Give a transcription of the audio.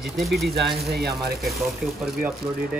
जितने भी डिज़ाइन हैं ये हमारे कैटलॉग के ऊपर भी अपलोडेड है।